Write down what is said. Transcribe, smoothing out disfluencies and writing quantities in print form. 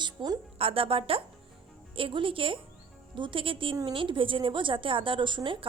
Spoon আদা বাটা। এগুলিকে 2 থেকে 3 মিনিট ভেজে নেব যাতে আদা রসুনের।